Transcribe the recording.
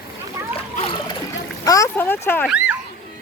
Al sana çay.